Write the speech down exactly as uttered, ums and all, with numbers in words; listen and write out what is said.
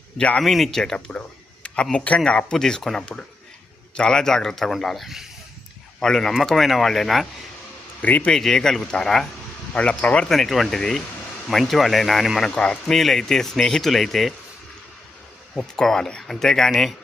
జామీన్ ఇచ్చేటప్పుడు, ముఖ్యంగా అప్పు తీసుకున్నప్పుడు చాలా జాగ్రత్తగా ఉండాలి. వాళ్ళు నమ్మకమైన వాళ్ళేనా, రీపే చేయగలుగుతారా, వాళ్ళ ప్రవర్తన ఎటువంటిది, మంచి వాళ్ళేనా అని మనకు ఆత్మీయులైతే, స్నేహితులైతే ఒప్పుకోవాలి. అంతేగాని.